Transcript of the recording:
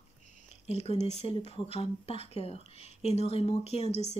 Elle connaissait le programme par cœur et n'aurait manqué un de ses